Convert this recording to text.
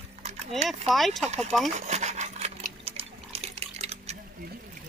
E fai tha khawp ang.